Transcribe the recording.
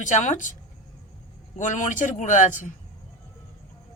চামচ গোলমরিচের গুঁড়ো আছে।